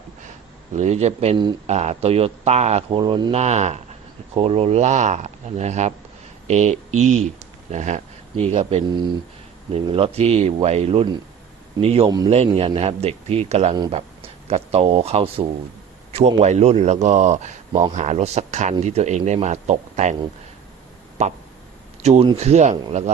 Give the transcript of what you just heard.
หรือจะเป็นโตโยต้าโคโรนาโคโรล่านะครับ AE นะฮะนี่ก็เป็น หนึ่งรถที่วัยรุ่น นิยมเล่นกันนะครับ เด็กที่กำลังแบบกระโตเข้าสู่ช่วงวัยรุ่น แล้วก็มองหารถสักคันที่ตัวเองได้มาตกแต่ง ปรับ จูนเครื่องแล้วก็